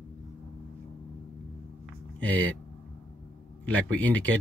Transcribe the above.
Like we indicated.